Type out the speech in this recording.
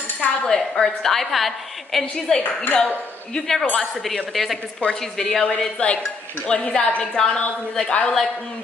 The tablet or to the iPad, and she's like, you know, you've never watched the video, but there's like this Portuguese video, and it's like when he's at McDonald's and he's like, I would like.